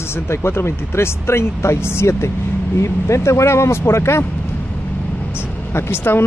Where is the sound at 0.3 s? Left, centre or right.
Left.